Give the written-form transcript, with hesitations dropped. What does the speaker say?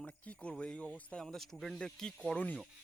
আমরা কী করবো এই অবস্থায়? আমাদের স্টুডেন্টদের কী করণীয়?